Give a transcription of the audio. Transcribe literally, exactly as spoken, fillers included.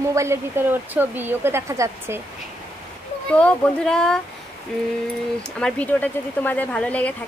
মোবাইলের ভিতরে ওর ছবি, ওকে দেখা যাচ্ছে। তো বন্ধুরা, আমার ভিডিওটা যদি তোমাদের ভালো লেগে থাকে।